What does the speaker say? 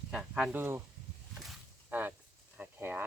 ค่ะ คันดู แข